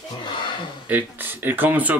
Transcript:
It comes to